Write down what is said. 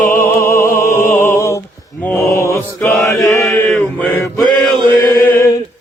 Москалів ми били.